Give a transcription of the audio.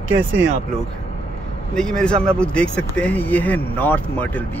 कैसे हैं आप लोग? देखिए मेरे सामने आप लोग देख सकते हैं, ये है नॉर्थ मर्टल बीच।